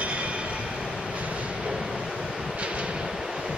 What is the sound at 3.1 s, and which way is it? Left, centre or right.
Vehicle, centre.